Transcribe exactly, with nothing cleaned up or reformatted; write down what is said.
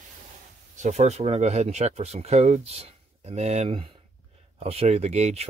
So first we're gonna go ahead and check for some codes, and then I'll show you the gauge.